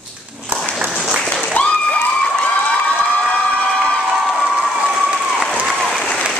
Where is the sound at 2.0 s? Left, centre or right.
Centre.